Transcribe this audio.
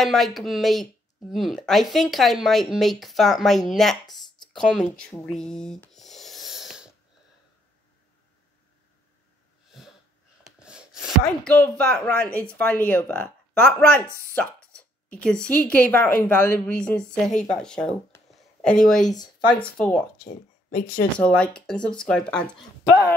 I think I might make that my next commentary. Thank God that rant is finally over. That rant sucked because he gave out invalid reasons to hate that show. Anyways, thanks for watching. Make sure to like and subscribe and bye!